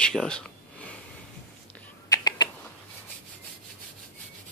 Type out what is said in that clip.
She goes.